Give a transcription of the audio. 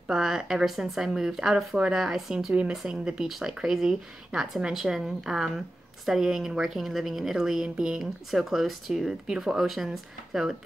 But ever since I moved out of Florida, I seem to be missing the beach like crazy, not to mention studying and working and living in Italy and being so close to the beautiful oceans. So